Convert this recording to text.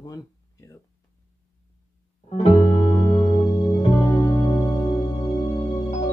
One. Yep.